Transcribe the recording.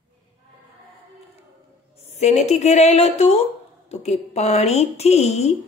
શેનેથી ઘેરાયેલું હતું? તો કે પાણીથી.